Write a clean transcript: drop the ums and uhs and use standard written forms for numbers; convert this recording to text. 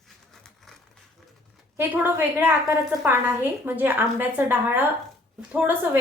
हे थोडं वेगळ्या आकाराचं पान आहे, म्हणजे आंब्याचं डहाळं थोडंसं.